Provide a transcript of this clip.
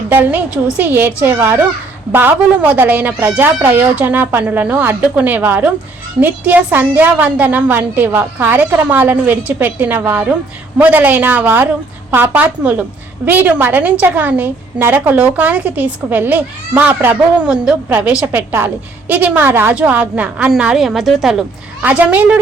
బిడ్డల్ని చూసి ఏడ్చేవారు, బావులు మొదలైన ప్రజా ప్రయోజన పనులను అడ్డుకునేవారు, నిత్య సంధ్యావందనం వంటి కార్యక్రమాలను విడిచిపెట్టిన వారు మొదలైన వారు పాపాత్ములు. వీరు మరణించగానే నరకలోకానికి తీసుకువెళ్ళి మా ప్రభువు ముందు ప్రవేశపెట్టాలి. ఇది మా రాజు ఆజ్ఞ అన్నారు యమదూతలు. అజమీలుడు.